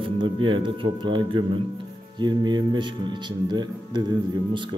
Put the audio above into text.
Bir yerde toprağa gömün. 20-25 gün içinde dediğiniz gibi muska.